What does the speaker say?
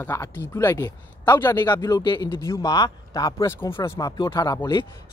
ကအတည်ပြုလိုက်တယ်။သောကြာနေ့ကပြုလုပ်တဲ့ interview မှာဒါ press conference မှာပြောထားတာပေါ့လေ။